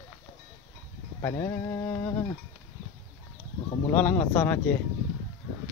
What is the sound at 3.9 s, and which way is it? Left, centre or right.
Speech, centre.